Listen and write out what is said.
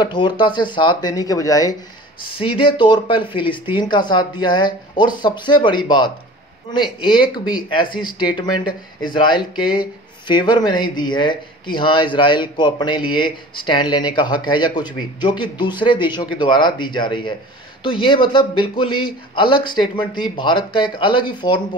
कठोरता से साथ देने के बजाय सीधे तौर पर फ़िलिस्तीन का साथ दिया है। और सबसे बड़ी बात, उन्होंने एक भी ऐसी स्टेटमेंट इजराइल के फेवर में नहीं दी है कि हाँ इजराइल को अपने लिए स्टैंड लेने का हक है या कुछ भी, जो कि दूसरे देशों के द्वारा दी जा रही है। तो ये मतलब बिल्कुल ही अलग स्टेटमेंट थी, भारत का एक अलग ही फॉरेन।